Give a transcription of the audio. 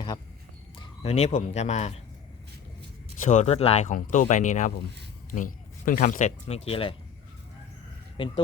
ครับ วันนี้ผมจะมา โชว์ลวดลายของตู้ใบนี้นะครับผมนี่เพิ่งทำเสร็จเมื่อกี้เลย เป็นตู้